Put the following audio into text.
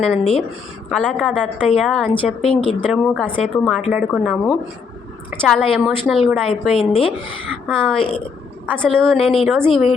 అంది. అలా కాదు అత్తయ్య అని చెప్పి ఇంక ఇద్దరము కాసేపు మాట్లాడుకున్నాము. చాలా ఎమోషనల్ కూడా అయిపోయింది. అసలు నేను ఈరోజు ఈ